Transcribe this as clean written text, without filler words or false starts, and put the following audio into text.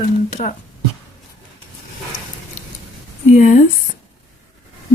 ತಂತ್ರ. ಎಸ್.